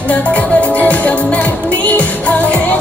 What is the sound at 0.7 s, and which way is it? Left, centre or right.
Music, left.